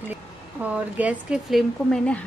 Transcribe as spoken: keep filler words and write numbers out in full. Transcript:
और गैस के फ्लेम को मैंने।